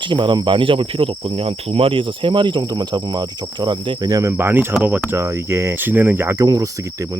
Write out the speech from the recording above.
솔직히 말하면 많이 잡을 필요도 없거든요. 한 2마리에서 3마리 정도만 잡으면 아주 적절한데, 왜냐하면 많이 잡아봤자 이게 지네는 약용으로 쓰기 때문에.